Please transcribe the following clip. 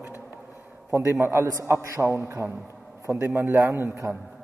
Von dem man alles abschauen kann, von dem man lernen kann.